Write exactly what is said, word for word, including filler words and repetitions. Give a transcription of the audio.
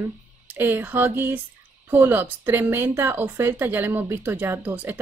Eh, Huggies Pull-Ups, tremenda oferta, ya la hemos visto ya dos. Esta